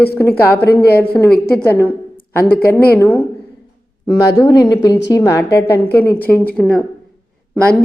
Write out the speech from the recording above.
చేసుకుని కాపురం చేయాల్సిన వ్యక్తి తను. అందుకని నేను మధు నిన్ను పిలిచి మాట్లాడటానికే నిశ్చయించుకున్నావు. మంజు.